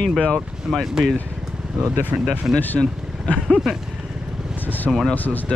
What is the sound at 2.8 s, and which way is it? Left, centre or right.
Speech, centre.